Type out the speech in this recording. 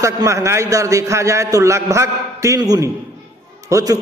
तक महंगाई दर देखा जाए तो लगभग 3 गुनी हो चुकी।